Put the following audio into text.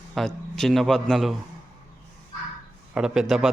ఆ చిన్న బద్నలు, ఆడ పెద్ద.